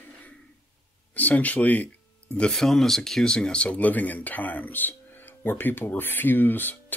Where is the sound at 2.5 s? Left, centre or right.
Centre.